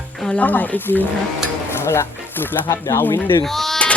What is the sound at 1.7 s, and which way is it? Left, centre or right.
Speech, left.